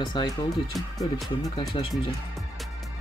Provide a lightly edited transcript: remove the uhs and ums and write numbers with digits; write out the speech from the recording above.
Sahip olduğu için böyle bir sorunla karşılaşmayacağım.